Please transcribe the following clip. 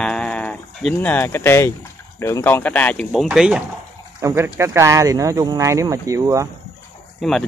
Dính cá trê, được con cá tra chừng 4 kg à. Trong cái cá tra thì nói chung nay nếu mà chịu, nếu mà.